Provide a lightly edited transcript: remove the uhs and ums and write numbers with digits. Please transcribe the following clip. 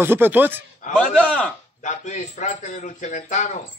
Văzut pe toți? Ba da! Dar tu ești fratele lui Celentano?